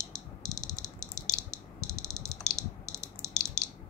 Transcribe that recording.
(no speech)